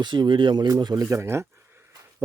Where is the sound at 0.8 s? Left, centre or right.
Right.